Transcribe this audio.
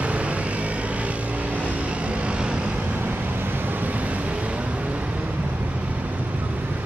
(no speech)